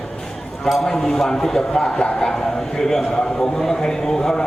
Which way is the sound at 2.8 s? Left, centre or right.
Centre.